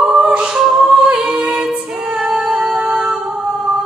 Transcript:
Душу и тело.